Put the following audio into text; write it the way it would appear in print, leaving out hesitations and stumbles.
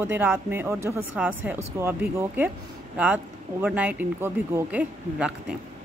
दें रात में, और जो खसखास है उसको आप भिगो के रात ओवरनाइट इनको भिगो के रख दें।